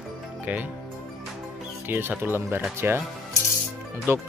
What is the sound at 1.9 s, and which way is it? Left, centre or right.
Speech, right.